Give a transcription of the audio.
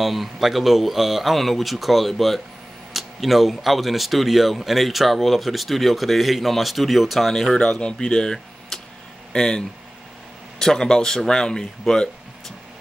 Like a little, I don't know what you call it, but you know, I was in the studio and they try to roll up to the studio because they hating on my studio time. They heard I was gonna be there and talking about surround me, but